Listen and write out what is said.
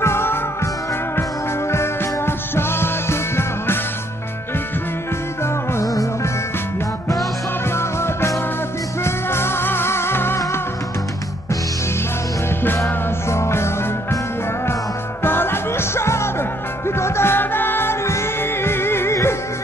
Et à chaque pas et cri d'horreur, la peur s'empare de tes flancs. Malgré toi, sans rien y pouvoir, dans la nuit chaude, tu te donnes à lui.